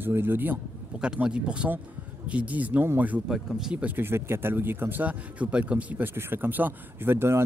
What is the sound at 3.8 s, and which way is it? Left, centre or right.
Speech, right.